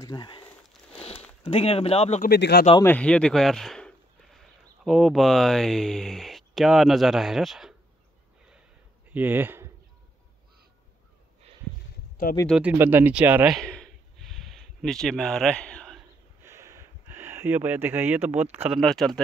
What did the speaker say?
देखने को मिला, आप लोग को भी दिखाता हूँ मैं। ये देखो यार, ओ भाई क्या नज़ारा है यार ये। तो अभी दो तीन बंदा नीचे आ रहा है, नीचे में आ रहा है। ये भैया देखो, ये तो बहुत खतरनाक चलता है।